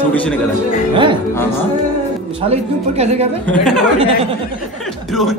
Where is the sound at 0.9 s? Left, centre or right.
Centre.